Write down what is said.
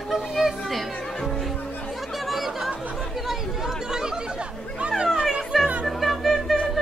Cum este? Hai să.